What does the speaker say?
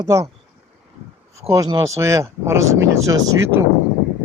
Да. В кожного своє розуміння цього світу.